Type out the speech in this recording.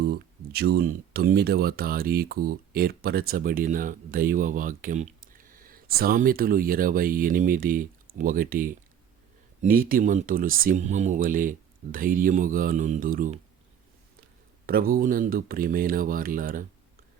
June 9వ తారీఖు ఏర్పరచబడిన దైవవాక్యం సామెతలు 28:1. నీతిమంతులు సింహము వలె ధైర్యముగా నుందురు. ప్రభువునందు ప్రియమైన వార్లారా,